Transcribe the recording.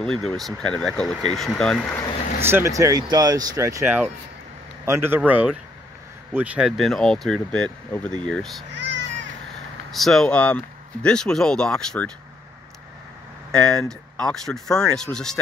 Believe there was some kind of echolocation done. The cemetery does stretch out under the road, which had been altered a bit over the years. So this was old Oxford, and Oxford Furnace was